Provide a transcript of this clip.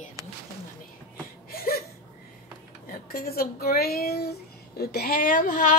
I'm cooking some greens with the ham hock.